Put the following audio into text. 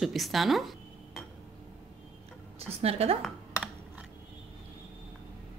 చూపిస్తాను. చూస్తున్నారు కదా.